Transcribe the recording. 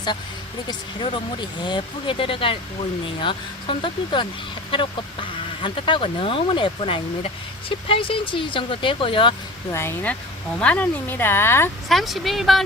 이렇게 세로로 물이 예쁘게 들어가고 있네요. 손도피도 날카롭고 반듯하고 너무나 예쁜 아이입니다. 18cm 정도 되고요. 이 아이는 5만원입니다. 31번.